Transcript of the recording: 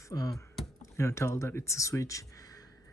tell that it's a switch.